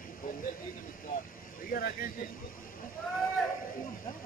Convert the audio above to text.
भैया राकेश जी।